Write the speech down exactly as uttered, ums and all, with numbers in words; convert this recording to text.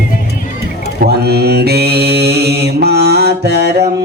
Vande Mataram.